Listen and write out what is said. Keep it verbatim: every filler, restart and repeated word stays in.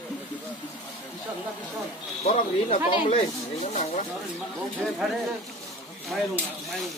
Borok rina tomle rina nangla.